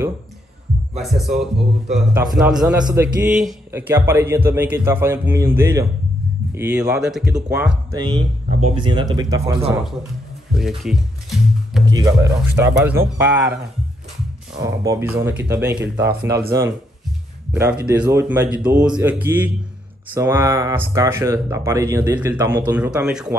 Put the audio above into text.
Vai ser só outra. Tá finalizando essa daqui. Aqui é a paredinha também que ele tá fazendo pro menino dele, ó. E lá dentro aqui do quarto tem a bobzinha, né, também que tá finalizando. Deixa eu ver aqui. Aqui, galera, ó, os trabalhos não param. Ó, a bobzona aqui também que ele tá finalizando. Grave de 18, médio de 12. Aqui são as caixas da paredinha dele que ele tá montando juntamente com o